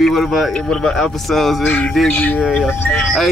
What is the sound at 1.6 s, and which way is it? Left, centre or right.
Speech, centre.